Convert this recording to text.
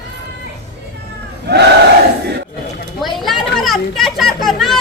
महिलांवर अत्याचार करणार.